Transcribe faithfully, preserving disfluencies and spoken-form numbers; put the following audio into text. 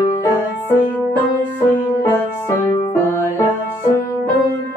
لا سي دو سي لا صول فا لا سي دو.